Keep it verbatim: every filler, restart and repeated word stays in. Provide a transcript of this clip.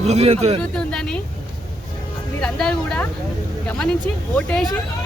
అభివృద్ధి ఉందని మీరందరూ కూడా గమనించి ఓటేసి.